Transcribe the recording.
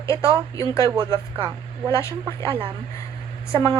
Ito, yung kay Wolfgang. Wala siyang pakialam sa mga